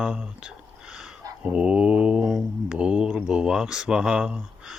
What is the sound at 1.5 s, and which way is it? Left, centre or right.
Mantra, centre.